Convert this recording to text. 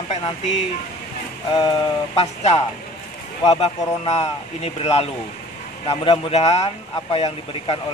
Sampai nanti pasca wabah corona ini berlalu. Nah, mudah-mudahan apa yang diberikan oleh